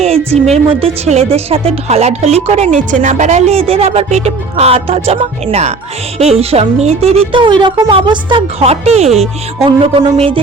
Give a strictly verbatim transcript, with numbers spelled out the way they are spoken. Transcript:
জিমের মধ্যে ছেলেদের সাথে ঢলাঢলি করে নেচে না বেড়ালে এদের আবার পেটে ভাত হজম হয় না। এইসব মেয়েদেরই তো ওই রকম অবস্থা ঘটে, অন্য কোনো মেয়েদের।